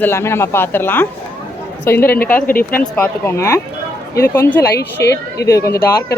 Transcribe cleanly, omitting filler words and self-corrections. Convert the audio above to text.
எல்லாமே நம்ம பார்த்துடலாம். ஸோ இந்த ரெண்டு கலருக்கு டிஃப்ரென்ஸ் பார்த்துக்கோங்க. இது கொஞ்சம் லைட் ஷேட், இது கொஞ்சம் டார்க்கர்.